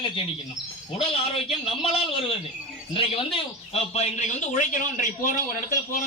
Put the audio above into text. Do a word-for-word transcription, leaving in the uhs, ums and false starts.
தேடிக்கணும். உடல் ஆரோக்கியம் நம்மளால் வருவது. இன்றைக்கு வந்து அஹ், இப்ப இன்றைக்கு வந்து உழைக்கிறோம், இன்றைக்கு போறோம், ஒரு இடத்துல போறோம்.